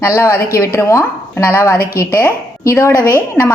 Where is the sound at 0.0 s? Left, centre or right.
Left.